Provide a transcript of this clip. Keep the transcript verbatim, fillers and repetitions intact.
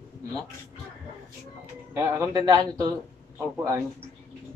No? Kaya akong tindahan ito, upuan.